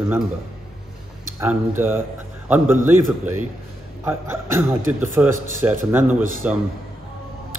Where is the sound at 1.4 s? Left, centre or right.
Centre.